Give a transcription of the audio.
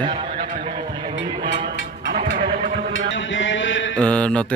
ᱱᱚᱛᱮ᱾